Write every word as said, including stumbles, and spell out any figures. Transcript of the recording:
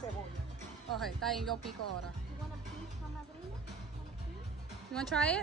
Cebolla. Ok, está bien, yo pico ahora. You want a piece, madrina? You want a piece? You want to try it?